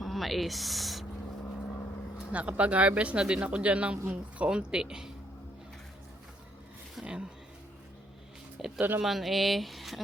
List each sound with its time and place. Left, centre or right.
0.0 s speech: centre
2.3 s speech: centre
7.0 s speech: centre
8.5 s a sound: centre
9.0 s speech: centre